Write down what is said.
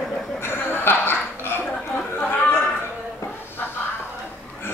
De verdad.